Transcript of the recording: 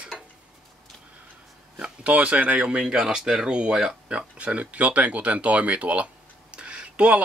Ja toiseen ei ole minkään asteen ruuaja ja se nyt jotenkuten toimii tuolla.